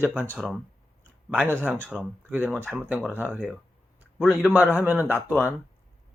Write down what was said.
재판처럼 마녀사냥처럼 그렇게 되는 건 잘못된 거라 생각을 해요. 물론 이런 말을 하면은 나 또한